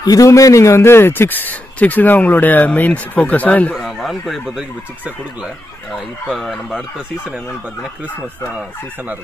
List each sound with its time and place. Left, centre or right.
0.0 s a man's voice: left; by 3.7 s centre
3.7 s speech: centre
6.2 s speech: centre